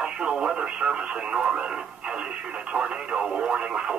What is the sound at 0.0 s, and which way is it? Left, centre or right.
Speech, centre.